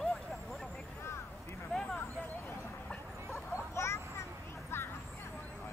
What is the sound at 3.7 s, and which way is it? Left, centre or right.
Vehicle, left.